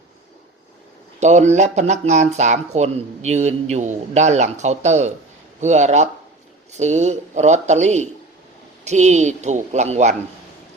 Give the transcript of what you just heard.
ตนและพนักงาน3คนยืนอยู่ด้านหลังเคาน์เตอร์ เพื่อรับซื้อลอตเตอรี่ ที่ถูกรางวัล